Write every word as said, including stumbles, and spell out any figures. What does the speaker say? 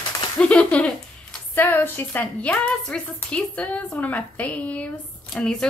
So she sent, yes, Reese's Pieces, one of my faves. And these are